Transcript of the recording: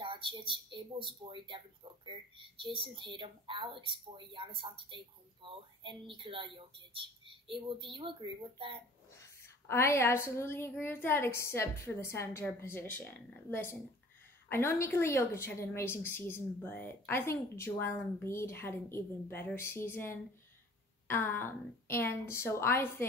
Doncic, Abel's boy Devin Booker, Jayson Tatum, Alex's boy Giannis Antetokounmpo, and Nikola Jokic. Abel, do you agree with that? I absolutely agree with that, except for the center position. Listen, I know Nikola Jokic had an amazing season, but I think Joel Embiid had an even better season. And so I think